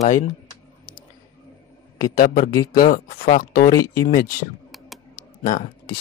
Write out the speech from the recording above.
Lain, kita pergi ke factory image. Nah, di